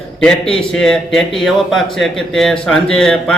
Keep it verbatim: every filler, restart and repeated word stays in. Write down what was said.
ટેટી છે, ટેટી એવો પાક છે કે તે સાંજે.